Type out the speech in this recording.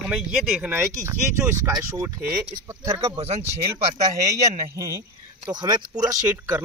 हमें ये देखना है कि ये जो स्काई शॉट है इस पत्थर का वजन झेल पाता है या नहीं, तो हमें पूरा सेट करना।